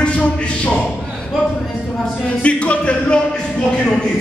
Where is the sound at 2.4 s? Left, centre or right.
Left.